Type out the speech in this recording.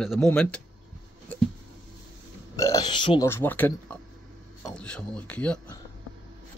At the moment, the solar's working. I'll just have a look here.